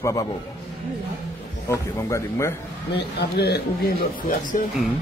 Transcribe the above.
Pa papa w. Ok, ban m gade m wè. Men aprè ou gen lòt frè ak sè?